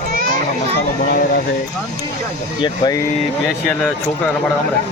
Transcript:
મસાલો બનાવેલા છે. એક ભાઈ સ્પેશિયલ છોકરા રમાડે હમણાં.